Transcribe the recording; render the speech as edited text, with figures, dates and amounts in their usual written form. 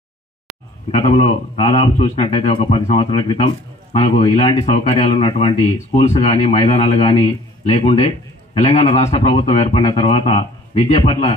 గతంలో దాదాపు చూసినట్టయితే ఒక 10 సంవత్సరాల క్రితం మనకు ఇలాంటి సౌకర్యాలు ఉన్నటువంటి స్కూల్స్ కానీ మైదానాలు కానీ లేకుండే, తెలంగాణ రాష్ట్ర ప్రభుత్వం ఏర్పడిన తర్వాత విద్య పట్ల.